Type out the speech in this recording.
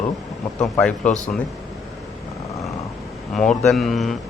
మొత్తం 5 ఫ్లోర్స్ ఉంది. More than.